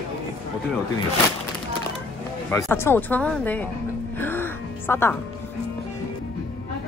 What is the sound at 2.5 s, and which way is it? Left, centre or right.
Speech, centre.